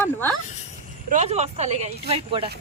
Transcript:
రోజు వస్తాలే ఇటువైపు కూడా.